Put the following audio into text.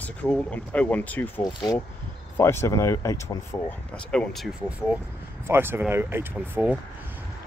A call on 01244 570 814. That's 01244 570 814.